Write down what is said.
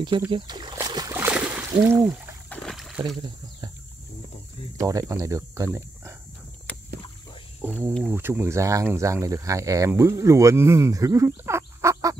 Bên kia, bên kia. Cái đây, cái đây. To đấy, con này được cân đấy. Chúc mừng Giang, Giang này được hai em bự luôn.